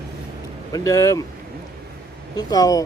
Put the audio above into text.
เหมือนเดิม คือเก่า